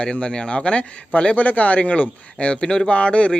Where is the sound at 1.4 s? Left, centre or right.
Left.